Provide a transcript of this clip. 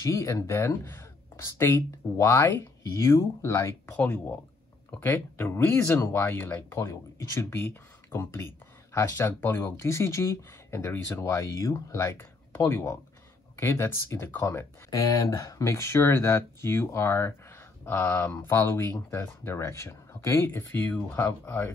And then state why you like Pollywog. Okay, the reason why you like Pollywog, it should be complete. Hashtag Pollywog TCG and the reason why you like Pollywog. Okay, that's in the comment. And make sure that you are following the direction. Okay, if you have